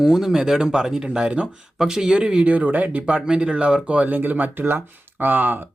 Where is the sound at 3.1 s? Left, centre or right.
Right.